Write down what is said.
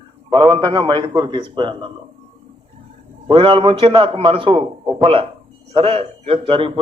బలవంతంగా మైదుకూరు తీసిపోయాను నన్ను. పోయినాళ్ళ నుంచి నాకు మనసు ఒప్పలే. సరే జరిగిపోయింది.